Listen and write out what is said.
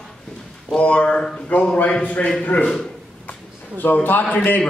Or go right straight through. So talk to your neighbor.